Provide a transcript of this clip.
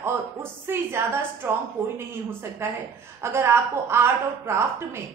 और उससे ज्यादा स्ट्रांग कोई नहीं हो सकता है। अगर आपको आर्ट और क्राफ्ट में।